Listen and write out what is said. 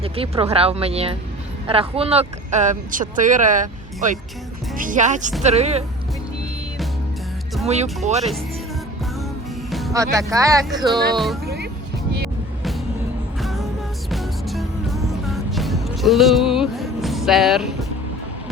Який програв мені. Рахунок 4, ой, 5-3 в мою користь. Отака cool. Loser.